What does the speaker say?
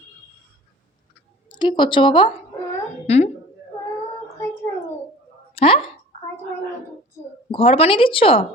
কি করছো বাবা? হুম, হ্যাঁ, ঘর বানিয়ে দিচ্ছ?